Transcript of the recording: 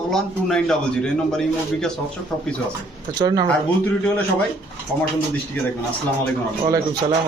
12900, এই নম্বরে ইমো, বিকাশ, হোয়াটসঅ্যাপ সব কিছু আছে। তো চলেন আমরা। আর ভুল ত্রুটি হলে সবাই ক্ষমা সুন্দর দৃষ্টিকে দেখবেন। আসসালামু আলাইকুম। ওয়ালাইকুম সালাম।